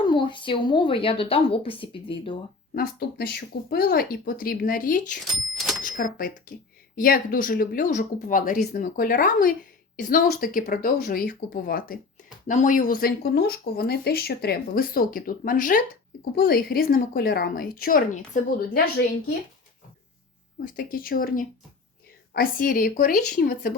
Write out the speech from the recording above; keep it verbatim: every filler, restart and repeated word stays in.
Всі умови я додам в описі під відео. Наступне, що купила, і потрібна річ — шкарпетки. Я їх дуже люблю, вже купувала різними кольорами і знову ж таки продовжую їх купувати. На мою вузеньку ножку вони те, що треба. Високий тут манжет, і купила їх різними кольорами. Чорні — це будуть для Женьки. Ось такі чорні. А сірі і коричневі — це